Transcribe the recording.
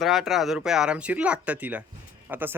15-18 हजार रुपये आरामशीर लागतात तिला. आता.